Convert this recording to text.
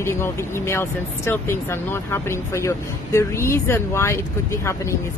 Reading all the emails and still things are not happening for you. The reason why it could be happening is